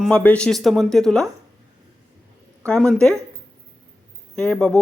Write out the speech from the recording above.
Mamma बेशिस्त म्हणते तुला? काय म्हणते? ए बाबू.